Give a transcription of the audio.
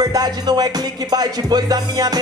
Verdade não é clickbait, pois a minha